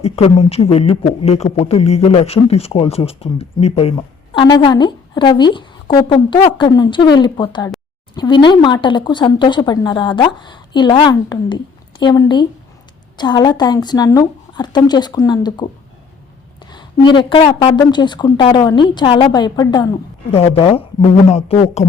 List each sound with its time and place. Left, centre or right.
0.0 s a woman's voice: left
16.7 s speech: centre